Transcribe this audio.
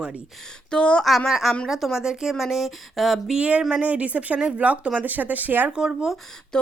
তো আমরা তোমাদেরকে মানে বিয়ের মানে রিসেপশনের ব্লগ তোমাদের সাথে শেয়ার করব। তো।